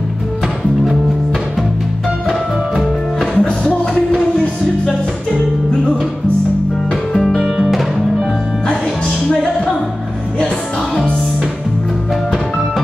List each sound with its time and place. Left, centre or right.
3.3 s music: centre
7.2 s music: centre